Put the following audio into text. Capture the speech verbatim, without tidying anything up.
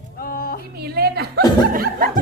ที่มีเล่นอะ